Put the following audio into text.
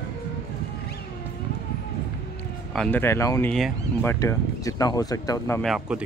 अंदर अलाउ नहीं है, बट जितना हो सकता है उतना मैं आपको।